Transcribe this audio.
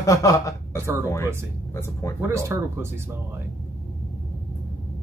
Turtle That's a point. pussy. That's a point. What does turtle pussy smell like?